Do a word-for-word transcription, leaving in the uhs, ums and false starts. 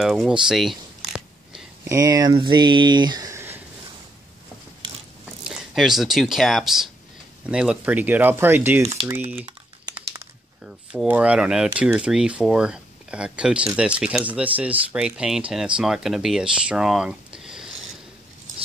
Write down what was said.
We'll see. And the here's the two caps, and they look pretty good. I'll probably do three or four, I don't know, two or three, four uh, coats of this, because this is spray paint and it's not gonna be as strong.